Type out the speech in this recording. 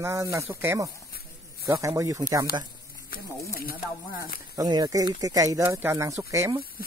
Nó năng suất kém không? Cỡ khoảng bao nhiêu phần trăm ta? Cái mũ mình nó đông ha. Có nghĩa là cái cây đó cho năng suất kém á.